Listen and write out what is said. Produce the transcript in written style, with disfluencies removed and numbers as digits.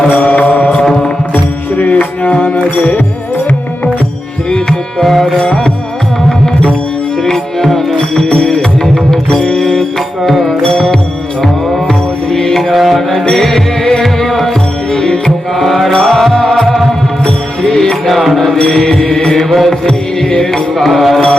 Shri Dnyandev Shri Tukaram, Shri Dnyandev Shri Tukaram. Shri Dnyandev Shri Tukaram, Shri Dnyandev Shri Tukaram.